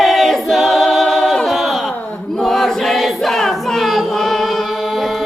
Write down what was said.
Може, запала.